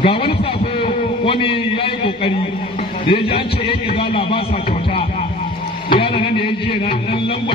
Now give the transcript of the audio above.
Ga wani saƙo, wani ya yi ƙoƙari da ya ji an ce 'yan izala ba sa kyauta, yana nan da ya ji na ɗan lamba.